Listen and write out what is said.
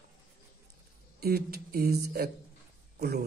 It is a close.